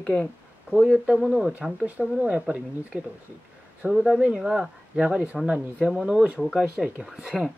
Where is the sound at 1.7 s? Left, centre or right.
Right.